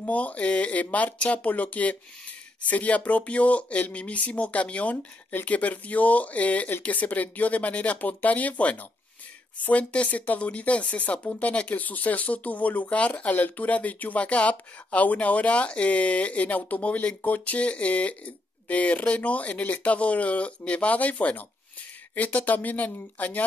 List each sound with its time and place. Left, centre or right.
0.0 s speech: left